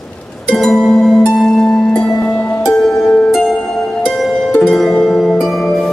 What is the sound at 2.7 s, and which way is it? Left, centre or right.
Music, centre.